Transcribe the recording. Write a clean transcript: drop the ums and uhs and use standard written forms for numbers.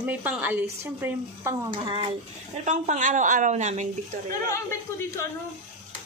May pang-alis, syempre yung pangmamahal. Pero pang araw-araw namin, Victoria. Pero ang bet ko dito, ano,